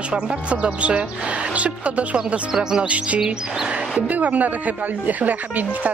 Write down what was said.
Szłam bardzo dobrze, szybko doszłam do sprawności. Byłam na rehabilitacji.